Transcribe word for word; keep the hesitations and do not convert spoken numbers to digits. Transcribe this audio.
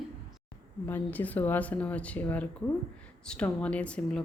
మంచి సువాసన వచ్చే వరకు స్టవ్ అనేది సిమ్లో.